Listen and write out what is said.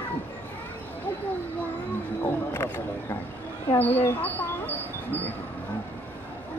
Kijk. Ja, moet even. Hier echt.